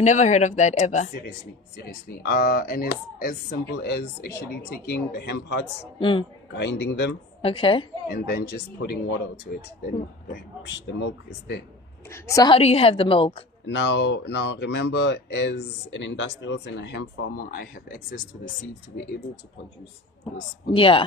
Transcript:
Never heard of that ever. Seriously, seriously. And it's as simple as actually taking the hemp hearts, grinding them, and then just putting water to it. Then the milk is there. So how do you have the milk? Now remember, as an industrialist and a hemp farmer, I have access to the seeds to be able to produce this. Yeah.